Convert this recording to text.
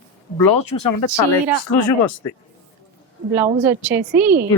Blouse చూసామంటే చాలా exclusive వస్తుంది. బ్లౌజ్ వచ్చేసి.